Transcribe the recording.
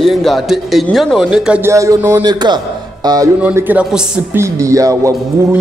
Ng'ate enyonooneka gy'ayonooneka, ayonoonekera ku sipiidi ya waggulu.